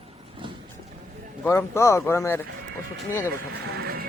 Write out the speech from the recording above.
গরম তো, গরমের ওষুধ নিয়ে যাবো সব।